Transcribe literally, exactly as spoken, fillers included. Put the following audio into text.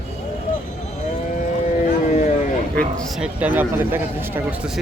এই সাইডটা আমি আপনাদের দেখার চেষ্টা করতেছি।